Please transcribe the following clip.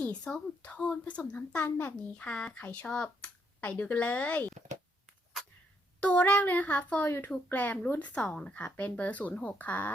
สีส้มโทนผสมน้ำตาลแบบนี้ค่ะ ใครชอบไปดูกันเลย ตัวแรกเลยนะคะ For You to Glam รุ่น 2 นะคะ เป็นเบอร์ 06 ค่ะ